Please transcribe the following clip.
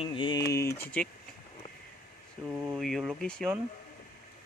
I-check. So yung location.